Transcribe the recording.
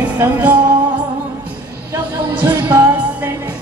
首歌，急風吹不息。